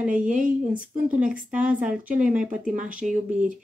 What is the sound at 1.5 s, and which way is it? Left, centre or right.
Speech, centre.